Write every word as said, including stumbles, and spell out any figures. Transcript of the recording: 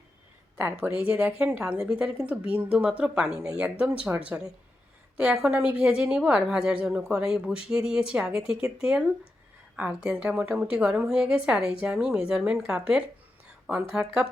তারপরে এই যে দেখেন, ডালের ভিতরে কিন্তু বিন্দু মাত্র পানি নেই, একদম ঝরঝরে। তো এখন আমি ভেজে নিব। আর ভাজার জন্য কড়াইয়ে বসিয়ে দিয়েছি আগে থেকে তেল, আর তেলটা মোটামুটি গরম হয়ে গেছে। আর এই যে আমি মেজারমেন্ট কাপের one third cup.